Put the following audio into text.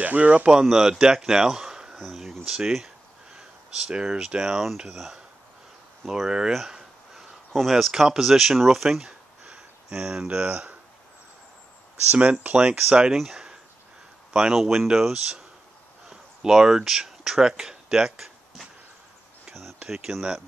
We're up on the deck now, as you can see. Stairs down to the lower area. Home has composition roofing and cement plank siding, vinyl windows, large Trex deck. Kind of take in that.